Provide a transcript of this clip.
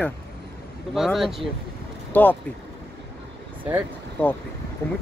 Tudo vazadinho, filho. Top. Certo? Top. Ficou muito.